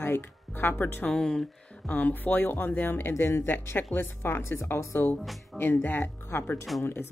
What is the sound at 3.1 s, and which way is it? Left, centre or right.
Speech, left.